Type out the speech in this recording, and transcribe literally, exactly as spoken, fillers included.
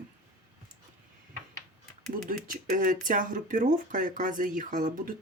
Будуть, е, ця групіровка, яка заїхала, будуть.